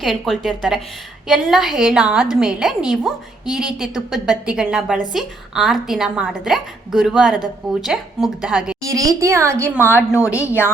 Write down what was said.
ಕೇಳ್ಕೊಳ್ತಿರ್ತಾರೆ. ಎಲ್ಲ ಹೇಳಾದ್ಮೇಲೆ ನೀವು ಈ ರೀತಿ ತುಪ್ಪದ ಬತ್ತಿಗಳನ್ನ ಬಳಸಿ ಆರತಿನ ಮಾಡಿದ್ರೆ ಗುರುವಾರದ ಪೂಜೆ ಮುಗ್ದ ಹಾಗೆ. ಈ ರೀತಿಯಾಗಿ ಮಾಡಿ ನೋಡಿ.